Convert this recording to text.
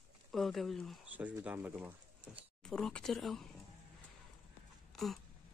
آه جامد. متنسوش بدعم يا جماعة. بس. فروع كتير قوي.